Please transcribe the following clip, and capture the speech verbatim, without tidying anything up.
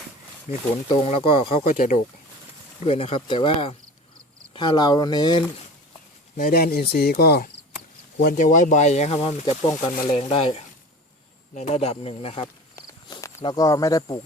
มีผลตรงแล้วก็เขาก็จะดก ด้วยนะครับ แต่ว่า ถ้าเราเน้น ในด้านอินทรีย์ก็ ควรจะไว้ใบนะครับเพราะมันจะป้องกันแมลงได้ ในระดับหนึ่งนะครับ แล้วก็ไม่ได้ปลูก